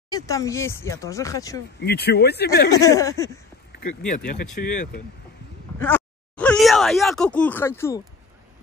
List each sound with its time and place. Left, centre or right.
0.1 s speech: centre
1.8 s speech: left
2.7 s speech: centre
4.6 s speech: left
5.8 s speech: centre